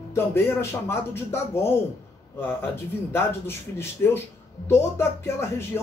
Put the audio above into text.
Também era chamado de Dagom, a divindade dos filisteus. Toda aquela região.